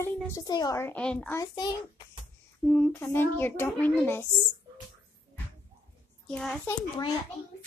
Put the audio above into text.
Knows what they are, and I think I'm gonna come in here. Don't mind the mess. Yeah, I think Brant.